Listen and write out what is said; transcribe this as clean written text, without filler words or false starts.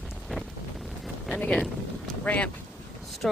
And again, ramp,